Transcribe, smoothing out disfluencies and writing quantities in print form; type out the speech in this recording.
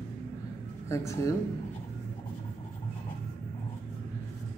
Exhale.